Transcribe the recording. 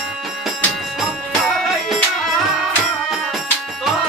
সব হারাইয়া।